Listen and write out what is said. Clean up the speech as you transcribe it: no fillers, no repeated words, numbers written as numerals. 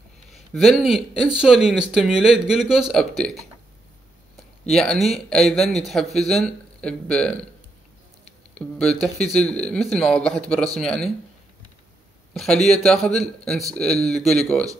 ذني insulin stimulate glucose uptake، يعني أيضا يتحفزن بتحفيز مثل ما وضحت بالرسم، يعني الخلية تاخذ الجلوكوز.